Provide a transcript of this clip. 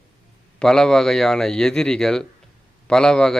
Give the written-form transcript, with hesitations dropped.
பல வகையான எதிரிகள், பல வகை.